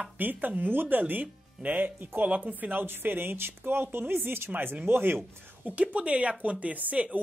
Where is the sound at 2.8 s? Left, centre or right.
Right.